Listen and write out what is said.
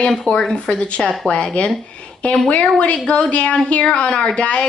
Important for the Chuckwagon. And where would it go down here on our